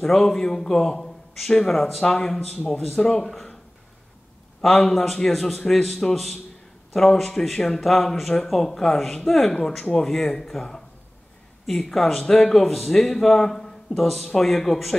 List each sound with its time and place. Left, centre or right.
0.0 s speech: centre
4.6 s a man's voice: centre